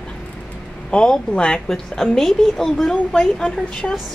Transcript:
All black with maybe a little white on her chest.